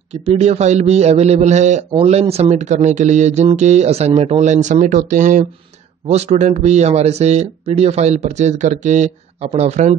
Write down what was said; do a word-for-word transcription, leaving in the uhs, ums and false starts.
की P D F file भी available है ऑनलाइन सबमिट करने के लिए। जिनके assignment online submit होते हैं वो स्टूडेंट भी हमारे से P D F file purchase करके अपना फ्रंट।